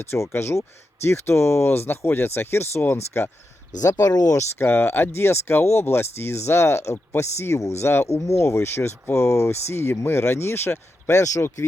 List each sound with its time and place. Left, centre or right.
0.0 s speech: left
3.8 s speech: left
4.5 s speech: left